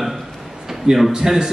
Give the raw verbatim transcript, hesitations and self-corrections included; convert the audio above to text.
You know, tennis.